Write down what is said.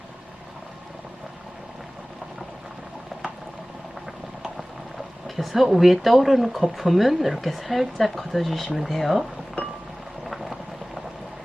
그래서 위에 떠오르는 거품은 이렇게 살짝 걷어주시면 돼요.